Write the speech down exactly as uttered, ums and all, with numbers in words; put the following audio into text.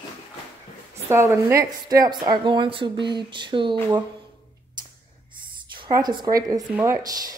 So the next steps are going to be to try to scrape as much.